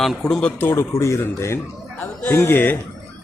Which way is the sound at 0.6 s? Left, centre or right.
Left.